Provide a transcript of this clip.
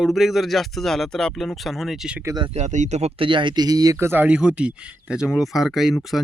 Outbreak जर जास्त झाला तर आपलं नुकसान होण्याची शक्यता असते. आता इथं फक्त जे आहे ते ही एकच आळी होती, त्याच्यामुळं फार काही नुकसान.